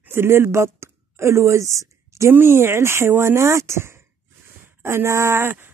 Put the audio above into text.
مثل البط، الوز، جميع الحيوانات. أنا.